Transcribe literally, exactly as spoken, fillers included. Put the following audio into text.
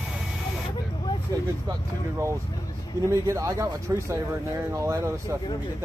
You got a good, about two good rolls. You need me to get? I got my tree saver in there and all that other stuff. You need me to get that?